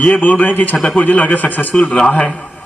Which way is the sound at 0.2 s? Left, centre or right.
Left.